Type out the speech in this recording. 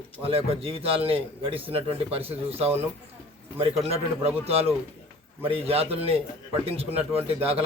వాళ్ళ యొక్క జీవితాలని గడిస్తున్నటువంటి పరిస్థితి చూస్తూ ఉన్నాం. మరి ఇక్కడ ఉన్నటువంటి ప్రభుత్వాలు మరి ఈ జాతుల్ని పట్టించుకున్నటువంటి దాఖలా.